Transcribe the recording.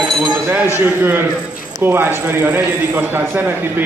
Volt az első kör, Kovács Feri a negyedik, aztán Szemeti.